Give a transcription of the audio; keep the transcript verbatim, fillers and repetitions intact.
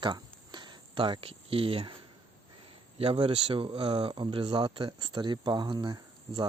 Так, і я вирішив е, обрізати старі пагони зараз.